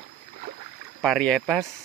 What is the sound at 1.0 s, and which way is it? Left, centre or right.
Speech, centre.